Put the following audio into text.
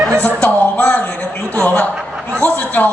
มึงสตอมากเลยนะมึงรู้ตัวป่ะมึงโคตรสตอ